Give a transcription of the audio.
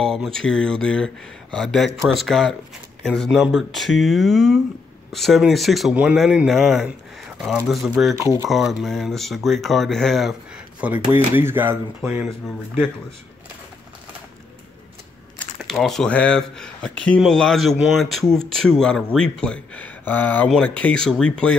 Material there. Dak Prescott, and it's numbered 276 of 199. This is a very cool card, man. This is a great card to have for the way these guys have been playing. It's been ridiculous. Also have Akeem Olajuwon, 2 of 2 out of replay. I want a case of replay.